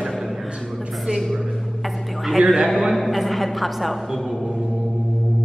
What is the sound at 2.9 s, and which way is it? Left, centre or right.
A woman's voice, centre.